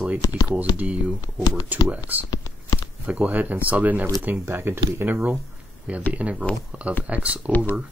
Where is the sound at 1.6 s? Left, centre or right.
Right.